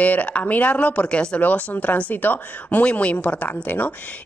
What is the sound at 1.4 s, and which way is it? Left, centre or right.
A woman's voice, left.